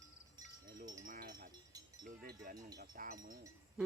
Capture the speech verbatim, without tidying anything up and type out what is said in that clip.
ได้ลูกมาครับลูกได้เดือนหนึ่งกับเช้ามื้อ